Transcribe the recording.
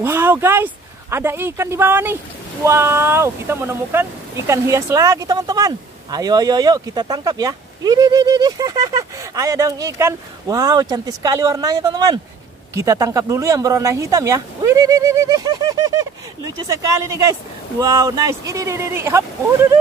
Wow guys, ada ikan di bawah nih. Wow, kita menemukan ikan hias lagi teman-teman. Ayo, ayo, ayo, kita tangkap ya. Ini. Ayo dong ikan. Wow, cantik sekali warnanya teman-teman. Kita tangkap dulu yang berwarna hitam ya. Wih, lucu sekali nih guys. Wow, nice. Ini. Hop.